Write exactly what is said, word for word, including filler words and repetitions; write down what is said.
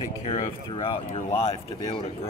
Take care of throughout your life to be able to grow.